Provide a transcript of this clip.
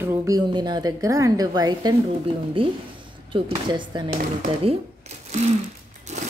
Ruby ఉంది నా దగ్గర, and white and ruby ఉంది. చూపించేస్తాను నేను మీకు అది.